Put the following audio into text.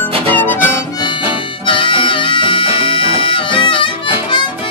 (no speech)